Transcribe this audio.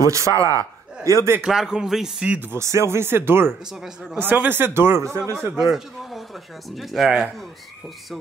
Vou te falar. Eu declaro como vencido. Você é o vencedor. Eu sou o vencedor do Você é o vencedor, você é o vencedor. Mas eu te dou uma outra chance. O dia que você tiver com o seu